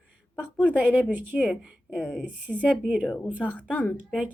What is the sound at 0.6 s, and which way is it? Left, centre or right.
Speech, centre.